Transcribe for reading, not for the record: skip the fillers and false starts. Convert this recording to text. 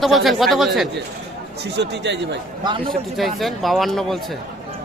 কত বলছেন? কত বলছেন? 66 চাইছি ভাই। 66 চাইছেন, 52 বলছে।